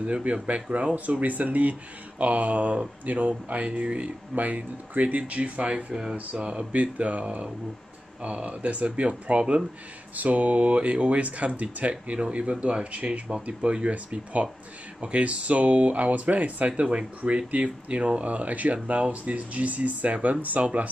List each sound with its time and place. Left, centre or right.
0.0 s speech: right
6.7 s speech: right
10.1 s speech: right